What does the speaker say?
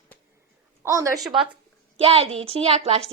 14 Şubat geldiği için, yaklaştığı